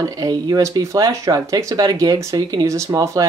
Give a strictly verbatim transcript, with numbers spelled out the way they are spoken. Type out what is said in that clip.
A U S B flash drive. It takes about a gig, so you can use a small flash.